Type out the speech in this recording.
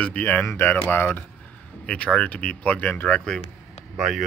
USB end that allowed a charger to be plugged in directly by